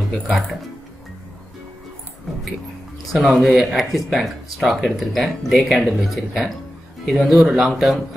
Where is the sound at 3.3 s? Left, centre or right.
Centre.